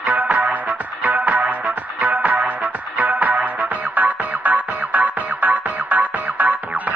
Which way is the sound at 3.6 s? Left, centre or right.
Right.